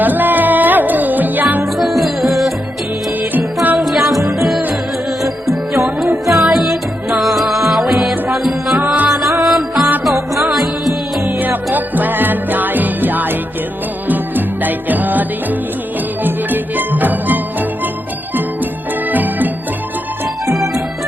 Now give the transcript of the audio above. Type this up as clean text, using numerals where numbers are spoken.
แล้วยังซื่อ อีกทั้งยังดื้อ จนใจ น่าเวทนาน้ำตาตกใน พบแฟนใจใหญ่จึง ได้เจอดี